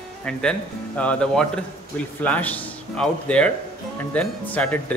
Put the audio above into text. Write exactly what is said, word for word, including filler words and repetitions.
And then uh, the water will flash out there and then started dripping.